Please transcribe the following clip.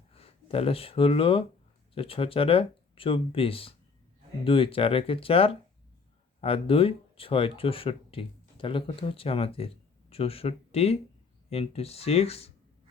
তাহলে 16, 6 4-এ 24, 2 4 একে 4 আর 2 6, 64। তাহলে কত হচ্ছে আমাদের? 64 ইন্টু 6।